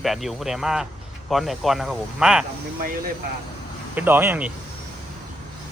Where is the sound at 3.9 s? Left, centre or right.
Centre.